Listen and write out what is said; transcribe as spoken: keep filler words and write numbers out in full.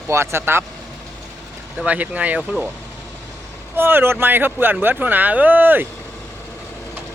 ปอดสตับ แต่ว่าเฮ็ดไงเอาผู้โหล โอ้ยรถใหม่เขาเปื้อนเบิดทั่วหนาเอ้ย